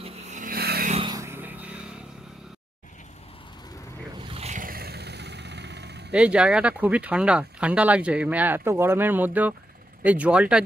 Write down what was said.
এই জায়গাটা খুবই ঠান্ডা ঠান্ডা লাগছে, এত গরমের মধ্যেও এই জলটা।